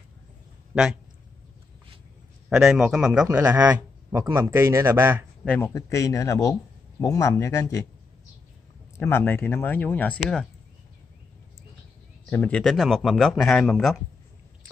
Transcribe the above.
Đây. Ở đây một cái mầm gốc nữa là 2, một cái mầm ki nữa là 3, đây một cái ki nữa là 4, 4 mầm nha các anh chị. Cái mầm này thì nó mới nhú nhỏ xíu thôi. Thì mình chỉ tính là một mầm gốc là hai mầm gốc.